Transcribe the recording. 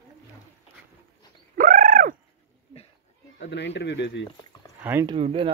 ادنا انٹرویو ݙیسی۔ ہاں، انٹرویو ݙے۔